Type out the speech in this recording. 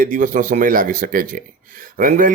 દિવસનો સમય લાગી શકે છે. રંગરેલી.